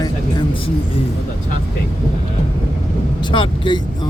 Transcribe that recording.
YMCA. Church gate. Church gate.